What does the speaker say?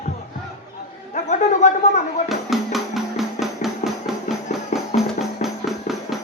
కొట్టు, నువ్వు కొట్టు మామ, నువ్వు కొట్టు.